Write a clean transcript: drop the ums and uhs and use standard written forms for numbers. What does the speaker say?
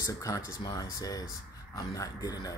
Subconscious mind says, I'm not good enough.